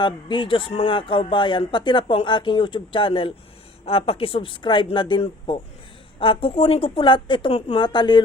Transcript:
Videos, mga kaubayan, pati na po ang aking YouTube channel, paki-subscribe na din po. Kukunin ko po lahat itong mga.